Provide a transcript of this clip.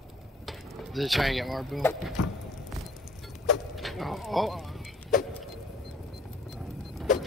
They're trying to get more boom. Oh.